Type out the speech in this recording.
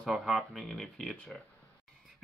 Happening in the future.